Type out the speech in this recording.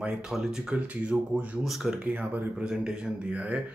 Mythological चीज़ों को use करके यहाँ पर रिप्रेजेंटेशन दिया है।